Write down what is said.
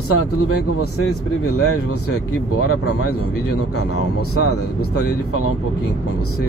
Moçada, tudo bem com vocês? Privilégio você aqui, bora para mais um vídeo no canal. Moçada, eu gostaria de falar um pouquinho com vocês.